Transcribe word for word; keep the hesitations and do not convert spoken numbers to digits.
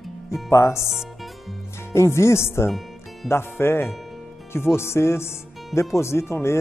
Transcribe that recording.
E paz, em vista da fé que vocês depositam nele.